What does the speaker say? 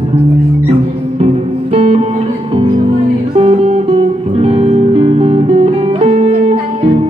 (no speech)